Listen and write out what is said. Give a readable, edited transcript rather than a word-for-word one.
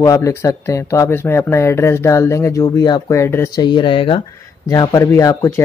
वो आप लिख सकते हैं। तो आप इसमें अपना एड्रेस डाल देंगे, जो भी आपको एड्रेस चाहिए रहेगा, जहाँ पर भी आपको।